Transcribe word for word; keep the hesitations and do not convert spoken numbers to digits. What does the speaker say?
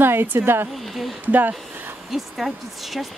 Знаете, да. Да. Есть сейчас.